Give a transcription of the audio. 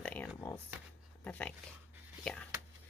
The animals, I think. Yeah.